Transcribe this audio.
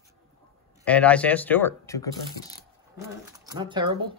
And Isaiah Stewart. Two good rookies. All right. Not terrible.